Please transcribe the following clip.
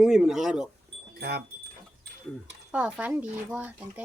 มีปัญหาดอก ครับ พ่อฝันดีบ่ตั้งแต่